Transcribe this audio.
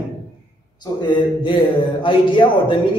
So the idea or the meaning.